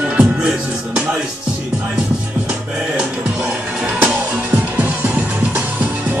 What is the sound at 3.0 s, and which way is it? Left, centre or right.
Music, centre.